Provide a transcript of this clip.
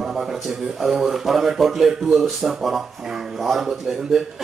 படமாக கிடச்சிருக்கு. அதுவும் ஒரு படமே டோட்டலே 2 ஹவர்ஸ் தான் படம். ஒரு ஆரம்பத்தில் இருந்து.